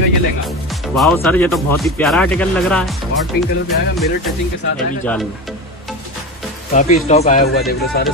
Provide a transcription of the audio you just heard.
ये लहंगा। वाह सर, ये तो बहुत ही प्यारा आर्टिकल लग रहा है। Hot pink colour पे आएगा, मिरर टचिंग के साथ। हैवी जाल में काफी स्टॉक आया हुआ है, देख लो सारे।